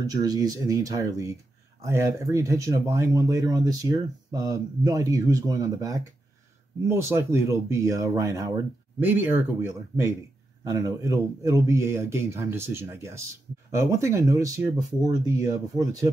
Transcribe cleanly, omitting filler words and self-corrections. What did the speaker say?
Jerseys in the entire league. I have every intention of buying one later on this year. No idea who's going on the back. Most likely it'll be Rhyne Howard. Maybe Erica Wheeler. Maybe. I don't know. It'll be a game time decision, I guess. One thing I noticed here before the tip.